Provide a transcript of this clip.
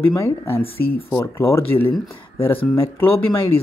and C for clorgyline, whereas moclobemide is